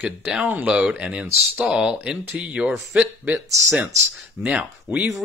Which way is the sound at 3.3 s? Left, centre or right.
Right.